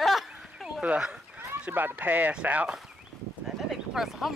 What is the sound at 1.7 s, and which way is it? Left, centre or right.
Speech, right.